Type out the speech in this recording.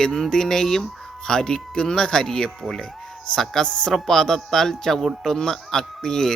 എന്തിനേയും ഹരിക്കുന്ന ഹരിയെപ്പോലെ, സഹസ്രപാദത്താൽ ചവിട്ടുന്ന അഗ്നിയെ.